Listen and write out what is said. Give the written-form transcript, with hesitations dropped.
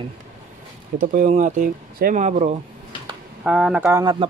Ito po yung ating, so mga bro, nakaangat na.